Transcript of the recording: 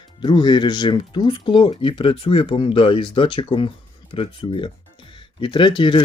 Другий режим тускло і працює, да, і з датчиком працює. І третій режим.